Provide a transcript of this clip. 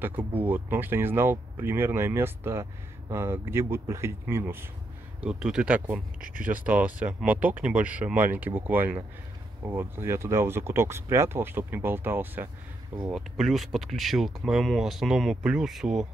Так и будет, потому что я не знал примерное место, где будет проходить минус. Вот тут и так вон чуть-чуть остался моток небольшой, маленький буквально. Вот, я туда его закуток спрятал, чтобы не болтался. Вот. Плюс подключил к моему основному плюсу.